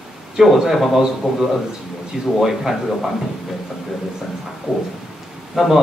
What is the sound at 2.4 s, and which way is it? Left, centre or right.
Speech, centre.